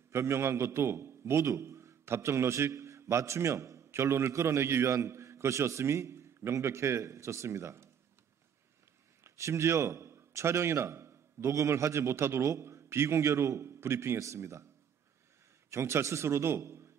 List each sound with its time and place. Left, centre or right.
0.1 s a man's voice: right
9.2 s a man's voice: right
15.7 s a man's voice: right